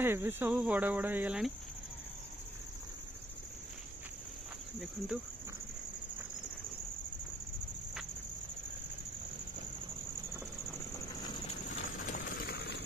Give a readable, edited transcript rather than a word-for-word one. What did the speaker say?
ଏବେ ସବୁ ବଡ଼ ବଡ଼ ହେଇଗଲାଣି, ଦେଖନ୍ତୁ।